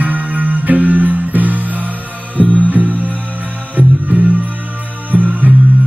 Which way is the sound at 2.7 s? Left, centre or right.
Right.